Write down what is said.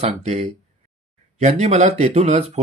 सांगते. यांनी मला तेथूनच.